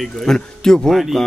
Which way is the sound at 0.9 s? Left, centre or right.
Centre.